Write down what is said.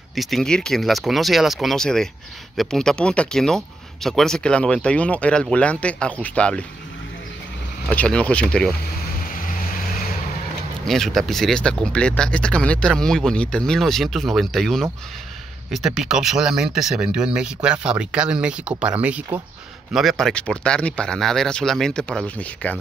Distinguir, quien las conoce ya las conoce de punta a punta, quien no, pues acuérdense que la 91 era el volante ajustable. Échale un ojo a su interior. Miren, su tapicería está completa. Esta camioneta era muy bonita. En 1991, este pickup solamente se vendió en México. Era fabricado en México para México. No había para exportar ni para nada. Era solamente para los mexicanos.